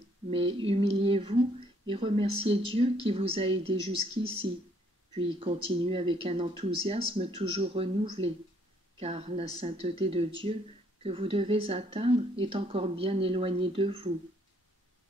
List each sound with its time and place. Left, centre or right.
0.3 s a woman's voice: centre
5.1 s a woman's voice: centre